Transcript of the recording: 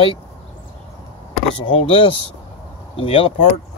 This will hold this, and the other part.